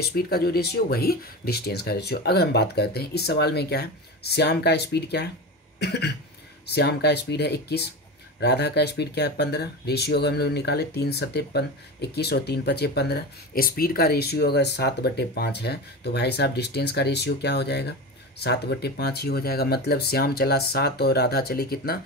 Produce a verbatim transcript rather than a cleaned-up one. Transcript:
Speed का जो ratio वही डिस्टेंस का रेशियो। अगर हम बात करते हैं इस सवाल में क्या है, श्याम का स्पीड क्या है, श्याम का स्पीड है इक्कीस, राधा का स्पीड क्या है पंद्रह। रेशियो अगर हम लोग निकाले तीन सते पन इक्कीस और तीन पचे पंद्रह। स्पीड का रेशियो अगर सात बटे पाँच है तो भाई साहब डिस्टेंस का रेशियो क्या हो जाएगा, सात बटे पाँच ही हो जाएगा। मतलब श्याम चला सात और राधा चली कितना,